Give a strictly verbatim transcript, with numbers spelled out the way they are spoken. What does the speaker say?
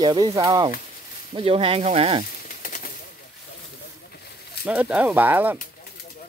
Giờ biết sao không? Nó vô hang không à. Nó ít ở bạ lắm.